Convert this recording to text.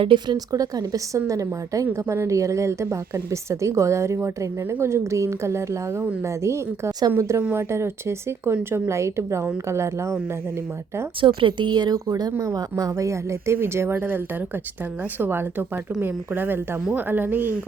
Difference కూడా కనిపిస్తుంది అనమాట. ఇంకా మనం రియల్ గా వెళ్తే బాగా కనిపిస్తుంది. గోదావరి వాటర్ ఏంటంటే కొంచెం గ్రీన్ కలర్ లాగా ఉన్నది. ఇంకా సముద్రం వాటర్ వచ్చేసి కొంచెం light brown colour లా ఉన్నది అనమాట. సో ప్రతి ఇయర్ కూడా మా మావయ్య అయితే విజయవాడ వెళ్తారు ఖచ్చితంగా. సో వాళ్ళతో పాటు మేము కూడా వెళ్తాము. అలానే.